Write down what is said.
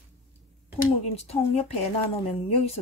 국물김치 통 옆에 놔놓으면 여기서.